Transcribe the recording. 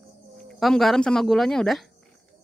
Om, garam sama gulanya udah?